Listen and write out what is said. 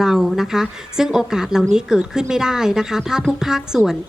เรานะคะ ซึ่งโอกาสเหล่านี้เกิดขึ้นไม่ได้นะคะ ถ้าทุกภาคส่วน